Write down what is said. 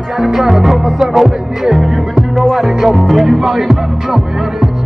Got it round, I told my son always be here for you, but you know how to go. When you out here trying to blow it.